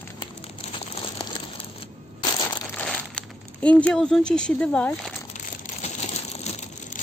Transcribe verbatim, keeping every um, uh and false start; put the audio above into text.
İnce uzun çeşidi var.